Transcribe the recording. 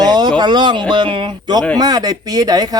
โอ้ ก็ลองเบิ่ง จกมาได้ปีใดคร